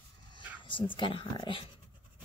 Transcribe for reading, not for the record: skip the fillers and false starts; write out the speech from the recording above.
This one's kind of hard.